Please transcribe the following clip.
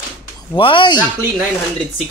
Why? Exactly 906.